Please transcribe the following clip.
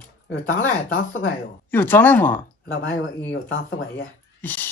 又涨了，涨10块又。又涨了吗？老板又涨10块钱。